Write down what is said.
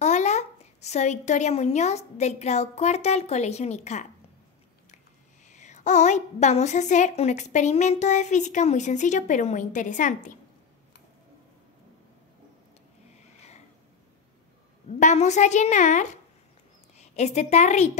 Hola, soy Victoria Muñoz del grado cuarto del Colegio UNICAP. Hoy vamos a hacer un experimento de física muy sencillo pero muy interesante. Vamos a llenar este tarrito.